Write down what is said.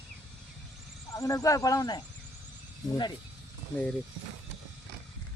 அங்கே இருக்கா பழம் ஒன்று முன்னாடி. இந்த இரு.